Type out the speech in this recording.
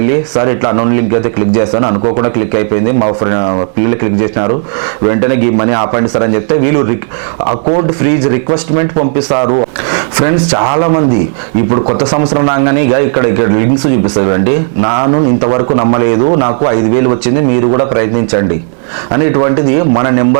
వెళ్ళి సార్ ఇట్లా unknown link అయితే క్లిక్ చేస్తాను, అనుకోకుండా క్లిక్ అయిపోయింది, మా పిల్లలు క్లిక్ చేసినారు, వెంటనే ఈ మనీ ఆపండి సార్ అని చెప్తే వీళ్ళు అకౌంట్ ఫ్రీజ్ రిక్వెస్ట్మెంట్ పంపిస్తారు. ఫ్రెండ్స్ చాలామంది ఇప్పుడు కొత్త సంవత్సరం రాగానే ఇక ఇక్కడ లింక్స్ చూపిస్తారు అండి. నాను ఇంతవరకు నమ్మలేదు, నాకు 5,000 వచ్చింది, మీరు కూడా ప్రయత్నించండి అని ఇటువంటిది మన నెంబర్.